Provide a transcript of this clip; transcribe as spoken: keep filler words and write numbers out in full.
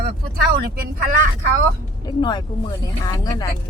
ผู้เฒ่านี่เป็นภาระเขา เด็กน้อยกูมือนี่หาเงินอัน